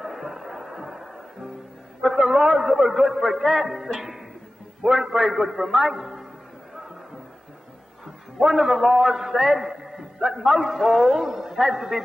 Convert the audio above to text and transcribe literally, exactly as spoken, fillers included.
But the laws that were good for cats weren't very good for mice. One of the laws said that mouse holes had to be